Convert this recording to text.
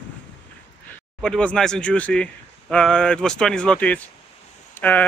But it was nice and juicy. It was 20 zlotys.